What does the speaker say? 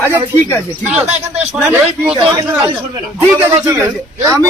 আচ্ছা ঠিক আছে, ঠিক আছে, না, না, ঠিক আছে, ঠিক আছে, ঠিক আছে। আমি।